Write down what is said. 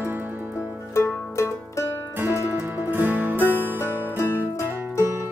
(no speech)